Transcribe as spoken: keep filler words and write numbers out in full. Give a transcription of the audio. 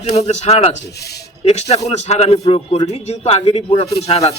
এর মধ্যে সার আছে, এক্সট্রা কোনো সার আমি প্রয়োগ করিনি, যেহেতু আগেরই পুরাতন সার আছে।